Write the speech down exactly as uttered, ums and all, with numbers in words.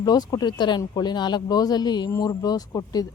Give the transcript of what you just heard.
Blouse ಕೊಟ್ಟಿರ್ತಾರೆ ಅಂದ್ಕೊಳ್ಳಿ, ನಾಲ್ಕು ಬ್ಲೌಸಲ್ಲಿ ಮೂರು ಬ್ಲೌಸ್ ಕೊಟ್ಟಿದ್ದು.